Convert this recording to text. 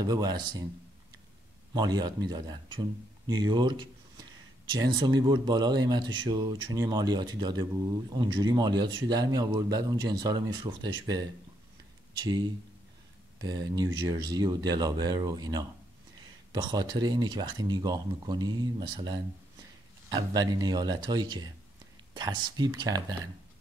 بایستین مالیات می‌دادن، چون نیویورک جنس رو می‌برد بالا قیمتشو، چون یه مالیاتی داده بود، اونجوری مالیاتشو در می آورد، بعد اون جنس ها رو میفروختش به چی؟ به نیوجرسی و دلاور و اینا. به خاطر اینه که وقتی نگاه می‌کنید، مثلا اولین ایالت هایی که تصویب کردن.